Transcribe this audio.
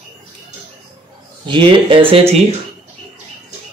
ये ऐसे थी।